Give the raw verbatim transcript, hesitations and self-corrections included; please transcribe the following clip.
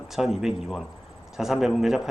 천이백이 원, 자산배분계좌.